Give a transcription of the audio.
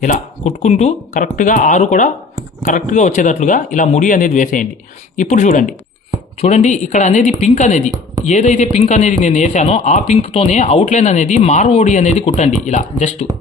ఇలా కుట్టుకుంటూ కరెక్ట్గా 6 కూడా కరెక్ట్గా వచ్చేటట్లుగా ఇలా ముడి అనేది వేసేయండి. ఇప్పుడు చూడండి ఇక్కడ అనేది పింక్ అనేది ఏదైతే పింక్ అనేది నేను వేసానో ఆ పింక్తోనే అవుట్లైన్ అనేది మార్వోడి అనేది కుట్టండి. ఇలా జస్ట్.